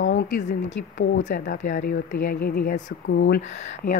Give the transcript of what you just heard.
गाँव की ज़िंदगी बहुत ज़्यादा प्यारी होती है। ये जी है स्कूल या।